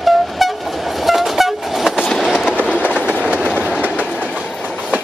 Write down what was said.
(no speech)